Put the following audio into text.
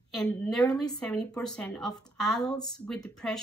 And nearly 70% of adults with depression.